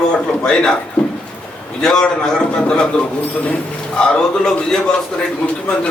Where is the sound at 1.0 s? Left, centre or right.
Centre.